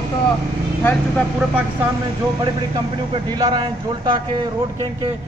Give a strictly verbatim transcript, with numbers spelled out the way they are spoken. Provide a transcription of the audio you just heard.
का फैल चुका है पूरे पाकिस्तान में। जो बड़ी बड़ी कंपनियों के डीलर हैं, जोल्टा के, रोड किंग के।